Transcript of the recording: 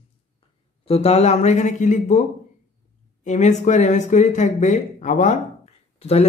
তো তাহলে আমরা এখানে কি লিখব? M square M স্কোয়ারই থাকবে আবার। তো তাহলে।